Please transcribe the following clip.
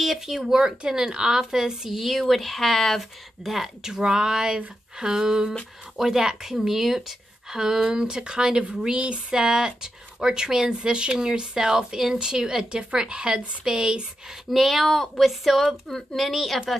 If you worked in an office, you would have that drive home or that commute home to kind of reset or transition yourself into a different headspace. Now, with so many of us